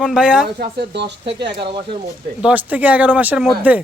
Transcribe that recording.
ভাইয়া? বয়স আছে 10 থেকে 11 মাসের মধ্যে। 10 থেকে 11 মাসের মধ্যে।